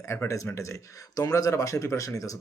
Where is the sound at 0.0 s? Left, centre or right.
Left.